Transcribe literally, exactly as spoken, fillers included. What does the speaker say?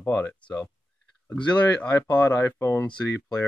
bought it. So, auxiliary iPod, iPhone, C D player.